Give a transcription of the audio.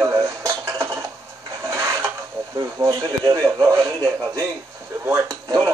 On peut vous montrer de tous les genres. C'est moi.